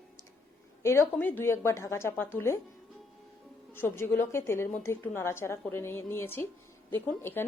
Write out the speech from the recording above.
এরকমই দুই একবার ঢাকা চাপা তুলে সবজিগুলোকে তেলের মধ্যে একটু নাড়াচাড়া করে নিয়েছি। দেখুন, এখানে।